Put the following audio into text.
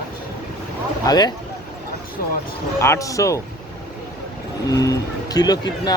आगे 800 किलो कितना?